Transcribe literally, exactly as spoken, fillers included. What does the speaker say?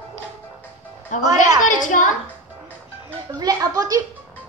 Αγόρια, Ωραία, κοριτσιά. Βλέ, από ό,τι.